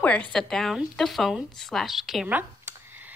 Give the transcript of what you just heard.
Where I set down the phone slash camera.